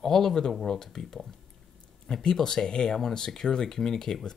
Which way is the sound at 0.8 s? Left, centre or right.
Centre.